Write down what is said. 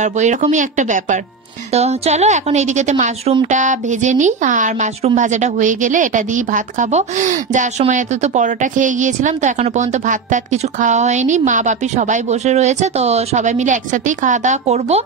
পারবো, এরকমই একটা ব্যাপার। তো চলো এখন এইদিকেতে মাশরুমটা ভেজে নিই, আর মাশরুম ভাজাটা হয়ে গেলে এটা দিয়ে ভাত খাবো। যার সময় এত তো পরোটা খেয়ে গিয়েছিলাম, তো এখনো পর্যন্ত ভাত টাত কিছু খাওয়া হয়নি। মা বাপি সবাই বসে রয়েছে, তো সবাই মিলে একসাথেই খাওয়া দাওয়া করবো।